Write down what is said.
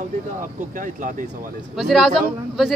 का आपको क्या इतला है इस हवाले से? वज़ीर आज़म।